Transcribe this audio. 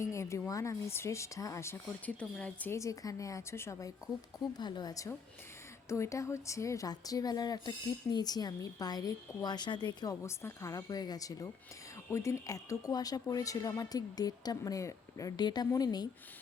Everyone, আমি শ্রেষ্ঠা। আশা করছি তোমরা যে যেখানে আছো সবাই খুব খুব ভালো আছো। তো এটা হচ্ছে রাত্রিবেলার একটা ক্লিপ নিয়েছি আমি। বাইরে কুয়াশা দেখে অবস্থা খারাপ হয়ে গেছিলো। ওই দিন এত কুয়াশা পড়েছিল, আমার ঠিক ডেটটা মানে ডেটা মনে নেই।